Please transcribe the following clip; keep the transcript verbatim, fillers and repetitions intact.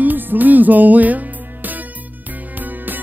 To lose or win.